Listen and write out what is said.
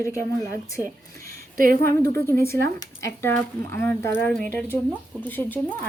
কেমন লাগছে। তো এরকম আমি দুটো কিনেছিলাম, একটা আমার দাদার মেয়েটার জন্য, পুটুসের জন্য।